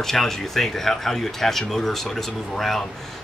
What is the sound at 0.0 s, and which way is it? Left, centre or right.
A man's voice, centre.